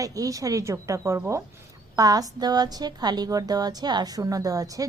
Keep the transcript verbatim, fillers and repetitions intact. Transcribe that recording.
এই সারির যোগটা করব। পাঁচ দেওয়া আছে, খালি ঘর দেওয়া আছে আর শূন্য দেওয়া আছে।